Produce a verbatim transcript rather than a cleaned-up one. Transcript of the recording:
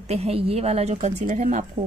हैं ये वाला जो कंसीलर है मैं आपको।